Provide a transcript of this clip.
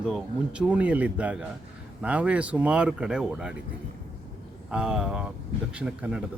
ಮುಂಚೂಣಿಯಲ್ಲಿದ್ದಾಗ ನಾವೇ ಸುಮಾರು ಕಡೆ ಓಡಾಡಿದ್ದೀವಿ. ಆ ದಕ್ಷಿಣ ಕನ್ನಡದ.